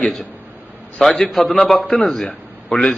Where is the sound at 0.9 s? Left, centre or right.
Centre.